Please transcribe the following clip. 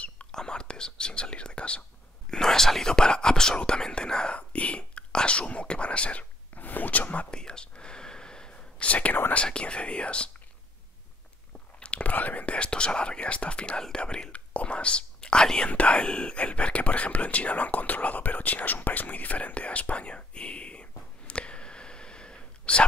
A martes sin salir de casa. No he salido para absolutamente nada y asumo que van a ser muchos más días. Sé que no van a ser 15 días. Probablemente esto se alargue hasta final de abril o más. Alienta el ver que, por ejemplo, en China lo han controlado, pero China es un país muy diferente a España y.